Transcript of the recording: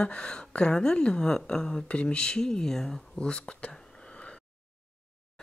Коронального перемещения лоскута.